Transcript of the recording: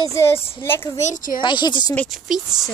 Het is dus lekker weertje. Wij gaan dus een beetje fietsen.